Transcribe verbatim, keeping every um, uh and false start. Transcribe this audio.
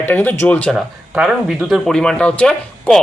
কিন্তু জ্বলছে না, কারণ বিদ্যুতের পরিমাণটা হচ্ছে কম।